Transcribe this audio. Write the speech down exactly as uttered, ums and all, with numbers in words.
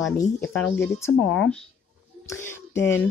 Money. If I don't get it tomorrow, then.